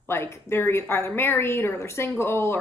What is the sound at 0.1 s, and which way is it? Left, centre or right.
A woman's voice, left.